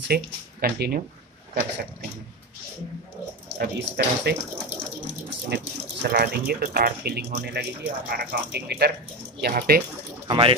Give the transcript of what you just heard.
से कंटिन्यू कर सकते हैं। अब इस तरह से इसमें चला देंगे तो तार फिलिंग होने लगेगी और हमारा काउंटिंग मीटर यहाँ पे हमारे।